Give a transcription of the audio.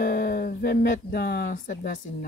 Vais mettre dans cette bassine-là.